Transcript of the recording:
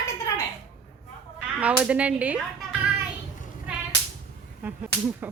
మా వదినండి.